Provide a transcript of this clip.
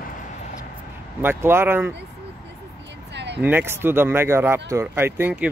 McLaren next to the Megaraptor. I think if